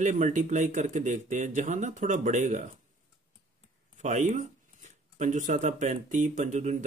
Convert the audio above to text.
पहले मल्टीप्लाई करके देखते हैं, जहां ना थोड़ा बढ़ेगा। 5 5 7 35, 5 दूनी।